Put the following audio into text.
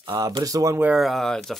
But it's the one where it's a